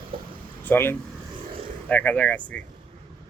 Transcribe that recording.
চলেন দেখা যাক আজকে।